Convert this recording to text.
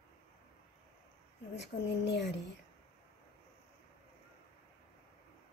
अब इसको नींद नहीं आ रही है।